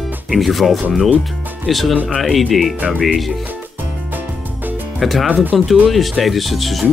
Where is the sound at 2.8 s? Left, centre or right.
Right.